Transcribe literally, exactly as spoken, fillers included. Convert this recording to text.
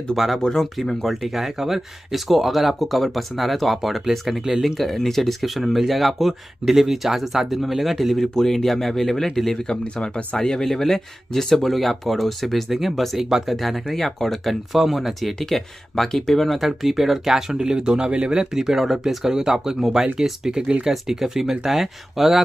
दोबारा बोल रहा हूँ, प्रीमियम क्वालिटी का है कवर। इसको अगर आपको कवर पसंद आ रहा है तो आप ऑर्डर प्लेस करने के लिए लिंक नीचे डिस्क्रिप्शन में मिल जाएगा आपको। डिलीवरी चार से सात दिन में मिलेगा। डिलीवरी पूरे इंडिया में अवेलेबल है। डिलीवरी कंपनी हमारे पास सारी अवेलेबल है, जिससे बोलोगे आपका ऑर्डर उससे भेज देंगे। बस एक बात का ध्यान रखना है कि आपका ऑर्डर कंफर्म होना चाहिए, ठीक है। बाकी payment method prepaid और cash on delivery दोनों अवेलेबल है। Prepaid order place करोगे तो आपको एक मोबाइल के स्पीकर ग्रिल का स्टिकर फ्री मिलता है, और अगर आप